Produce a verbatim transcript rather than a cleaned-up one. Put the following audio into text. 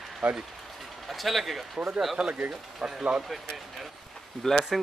हाँ जी। अच्छा लगेगा। थोड़ा जिहा अच्छा लगेगा, पर फिलहाल। ब्लेसिंग।